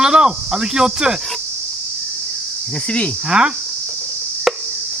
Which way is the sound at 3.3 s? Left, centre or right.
Right.